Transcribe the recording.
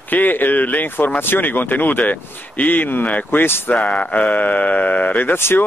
Che le informazioni contenute in questa redazione.